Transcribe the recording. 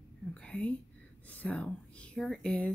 Okay, so here is